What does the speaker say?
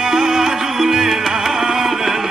Jhulelal.